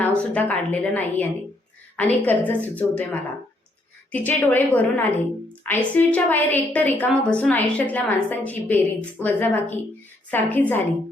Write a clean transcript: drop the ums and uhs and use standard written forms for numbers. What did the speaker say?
नावसुद्धा काढलेलं नाही याने आणि कर्ज सुचवतोय मला. तिचे डोळे भरून आले. आयसीयूच्या बाहेर एकटं रिकामं बसून आयुष्यातल्या माणसांची बेरीज वजाबाकी सारखीच झाली.